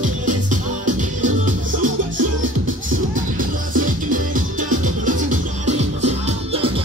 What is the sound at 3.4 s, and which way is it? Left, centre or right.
Music, right.